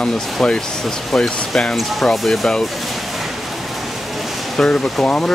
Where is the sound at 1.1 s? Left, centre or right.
Centre.